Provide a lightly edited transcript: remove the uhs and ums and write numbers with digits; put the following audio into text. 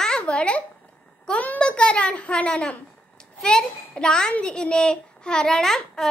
रावण कुंभकर्ण हननम। फिर राम जी ने हरणम।